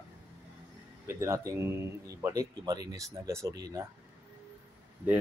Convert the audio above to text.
Pwede nating ibalik yung malinis na gasolina. Then